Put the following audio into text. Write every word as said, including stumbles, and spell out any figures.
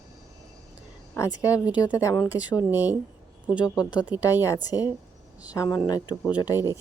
আজকের ভিডিওতে তেমন কিছু নেই, পুজো পদ্ধতিটাই আছে, সামান্য একটু পুজোটাই রেখে।